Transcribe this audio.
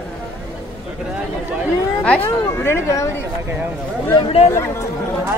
ഇവിടെയാണ് ഗണപതി.